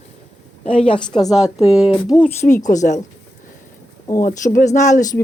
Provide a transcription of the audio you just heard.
Як сказати, був свій козел. От, щоб ви знали собі.